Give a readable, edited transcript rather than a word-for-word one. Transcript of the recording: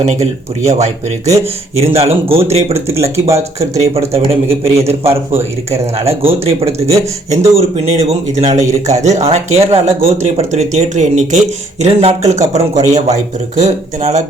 சாதனைகள் புரிய வாய்ப்பு இருக்குது. இருந்தாலும் கோ திரைப்படத்துக்கு லக்கி பாஸ்கர் திரைப்படத்தை விட மிகப்பெரிய எதிர்பார்ப்பு இருக்கிறதுனால கோ திரைப்படத்துக்கு எந்த ஒரு பின்னடைவும் இதனால இருக்காது. ஆனால் கேரளாவில் கோ திரைப்படத்துடைய தியேட்டர் எண்ணிக்கை 2 நாட்களுக்கு அப்புறம் குறைய வாய்ப்பு இருக்குது. இதனால